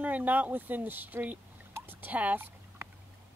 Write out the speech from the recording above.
And not within the street to task.